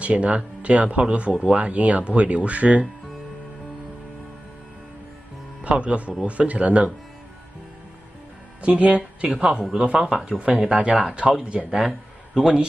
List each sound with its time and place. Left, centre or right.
0.0 s speech: right
5.6 s a man's voice: right
8.6 s speech: right
10.0 s speech: centre
12.4 s speech: centre